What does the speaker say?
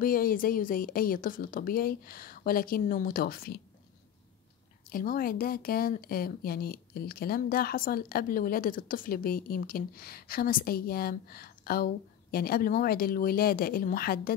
طبيعي زيه زي أي طفل طبيعي، ولكنه متوفي. الموعد ده كان يعني الكلام ده حصل قبل ولادة الطفل بيمكن 5 أيام، أو يعني قبل موعد الولادة المحدد.